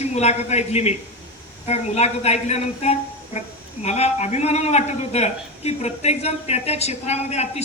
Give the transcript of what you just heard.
मुलाखत ऐकली मी, तर मुलाखत ऐकल्यानंतर मला अभिमानानं वाटत होतं की प्रत्येकजण त्या त्या क्षेत्रामध्ये अतिशय.